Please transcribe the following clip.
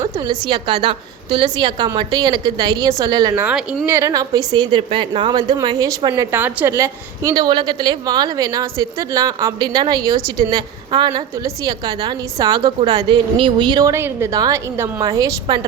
துளசி அக்கா தான். துளசி அக்கா மட்டும் எனக்கு தைரியம் சொல்லலைன்னா இந்நேரம் நான் போய் சேர்ந்துருப்பேன். நான் வந்து மகேஷ் பண்ண டார்ச்சரில் இந்த உலகத்திலே வாழ வேணாம், செத்துடலாம் அப்படின்னு தான் நான் யோசிச்சுட்டு இருந்தேன். ஆனால் துளசி அக்கா தான் நீ சாகக்கூடாது, நீ உயிரோடு இருந்து தான் இந்த மகேஷ் பண்ணுற.